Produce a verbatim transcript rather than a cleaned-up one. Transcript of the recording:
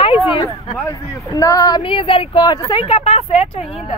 Mais isso. Mais isso. Não, misericórdia, sem capacete ainda.